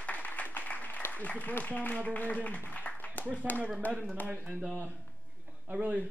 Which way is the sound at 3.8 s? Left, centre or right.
Left.